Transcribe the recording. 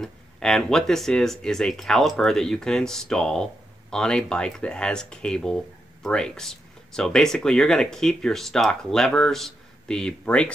And what this is, is a caliper that you can install on a bike that has cable brakes. So basically you're going to keep your stock levers, the brake